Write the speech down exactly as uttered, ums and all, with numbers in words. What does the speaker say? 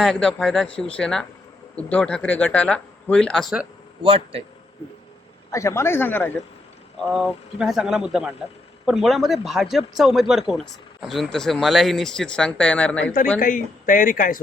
एकदा फायदा शिवसेना उद्धव ठाकरे गटाला होईल असं वाटतंय. अच्छा, मलाही सांगा राजन, अं, तुम्ही हा चांगला मुद्दा मांडला, पण मुळामध्ये भाजपचा उमेदवार कोण असेल? अजून तसं मलाही निश्चित सांगता येणार नाही, पण तरी पण काही तयारी काय?